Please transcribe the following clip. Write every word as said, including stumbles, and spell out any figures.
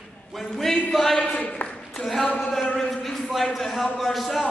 When we fight to, to help the veterans, we fight to help ourselves.